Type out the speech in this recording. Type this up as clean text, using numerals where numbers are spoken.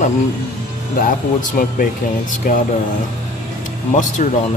The Applewood smoked bacon. It's got mustard on